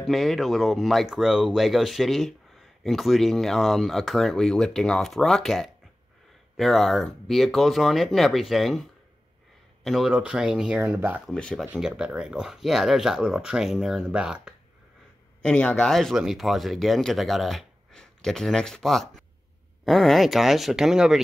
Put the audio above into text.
Made a little micro Lego city, including a currently lifting off rocket. There are vehicles on it and everything, and a little train here in the back. Let me see if I can get a better angle. Yeah, there's that little train there in the back. Anyhow, guys, let me pause it again because I gotta get to the next spot. All right, guys, so coming over to